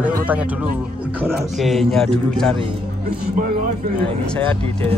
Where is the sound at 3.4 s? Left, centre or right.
Right.